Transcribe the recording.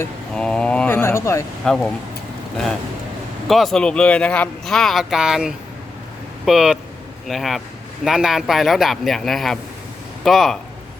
อ๋อ เปลี่ยนใหม่เข้าไป ครับผม นะฮะ ก็สรุปเลยนะครับ ถ้าอาการ เปิดนะครับ นานๆไปแล้วดับเนี่ยนะครับ ก็